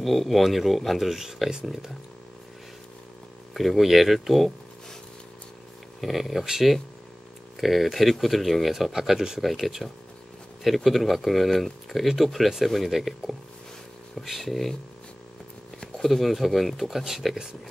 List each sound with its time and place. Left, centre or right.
0.0 s speech: centre
3.5 s speech: centre
5.9 s speech: centre
16.0 s speech: centre